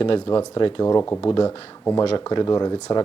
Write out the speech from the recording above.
Кінець 2023 року буде у межах коридору від 40.